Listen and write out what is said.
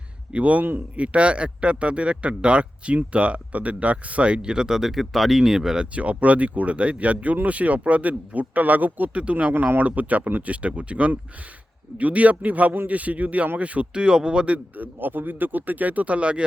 এবং এটা একটা তাদের একটা ডার্ক চিন্তা, তাদের ডার্ক সাইড, যেটা তাদেরকে তাড়িয়ে নিয়ে বেড়াচ্ছে, অপরাধী করে দেয়। যার জন্য সেই অপরাধের ভোটটা লাঘব করতে তো উনি এখন আমার উপর চাপানোর চেষ্টা করছে। কারণ যদি আপনি ভাবুন যে সে যদি আমাকে সত্যিই অপবাদে অপবিদ্ধ করতে চাইতো, তাহলে আগে